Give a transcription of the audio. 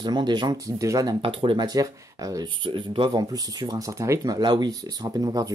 Des gens qui déjà n'aiment pas trop les matières doivent en plus suivre un certain rythme. Là oui, ils sont rapidement perdus.